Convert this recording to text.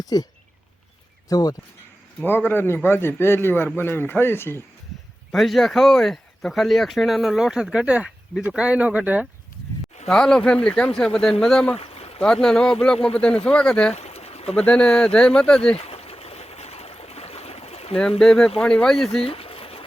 જુઓ તો મોગરાની ભાજી પહેલી વાર બનાવીને ખાઈ છીએ. ભજીયા ખાવો હોય તો ખાલી એક શીણાનો લોટ જ ઘટે, બીજું કાંઈ ન ઘટે. તો હાલો ફેમિલી, કેમ છે બધાને મજામાં? તો આજના નવા બ્લોગમાં બધાનું સ્વાગત છે. તો બધાને જય માતાજી. ને એમ બે ભાઈ પાણી વાળીએ છીએ.